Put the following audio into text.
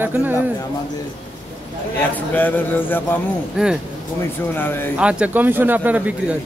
এখন আমাদের 100 টাকা রোজা পামু। হ্যাঁ, কমিশন আর আচ্ছা, কমিশনে আপনারা বিক্রি করেন।